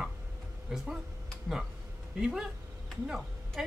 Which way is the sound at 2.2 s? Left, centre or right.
Centre.